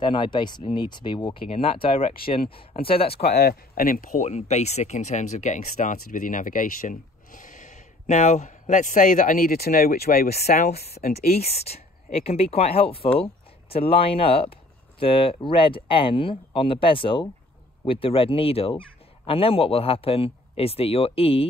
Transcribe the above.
Then I basically need to be walking in that direction. And so that's quite an important basic in terms of getting started with your navigation. Now, let's say that I needed to know which way was south and east. It can be quite helpful to line up the red N on the bezel with the red needle. And then what will happen is that your E